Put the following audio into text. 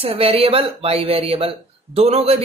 Variable Y variable दोनों के।